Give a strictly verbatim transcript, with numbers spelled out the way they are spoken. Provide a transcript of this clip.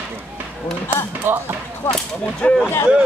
Un, trois, Oh mon Dieu.